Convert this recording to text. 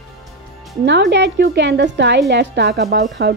Now that you can the style, let's talk about how